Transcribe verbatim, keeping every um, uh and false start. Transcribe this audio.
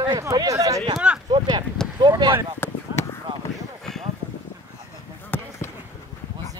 Супер, Санька. Супер, супер.